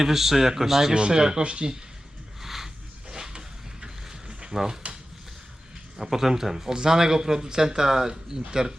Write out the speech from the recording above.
Najwyższej jakości. Najwyższej jakości. No. A potem ten. Od znanego producenta.